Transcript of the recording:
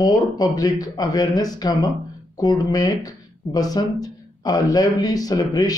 More public awareness, comma, could make Basant a lively celebration.